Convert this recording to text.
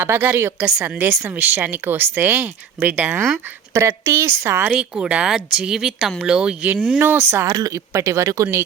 బాబాగారి యొక్క సందేశం విషయానికి వస్తే బిడ్డ, ప్రతిసారి కూడా జీవితంలో ఎన్నోసార్లు ఇప్పటి వరకు నీ